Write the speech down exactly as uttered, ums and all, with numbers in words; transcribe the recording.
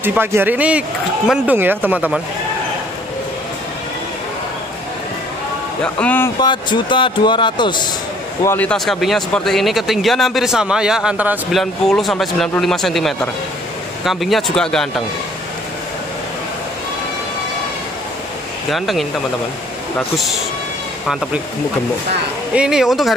Di pagi hari ini mendung ya teman-teman. Ya, empat juta dua ratus. Kualitas kambingnya seperti ini, ketinggian hampir sama ya, antara sembilan puluh sampai sembilan puluh lima sentimeter. Kambingnya juga ganteng. Ganteng ini teman-teman. Bagus. Mantap nih, gemuk-gemuk. Ini untuk harga